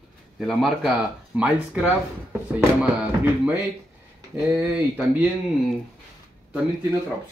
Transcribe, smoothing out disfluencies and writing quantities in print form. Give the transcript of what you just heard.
De la marca Milescraft, se llama Drillmate, y también tiene otra opción.